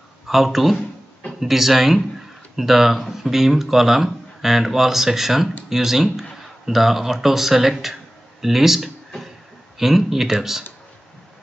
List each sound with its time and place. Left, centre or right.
0.3 s speech: centre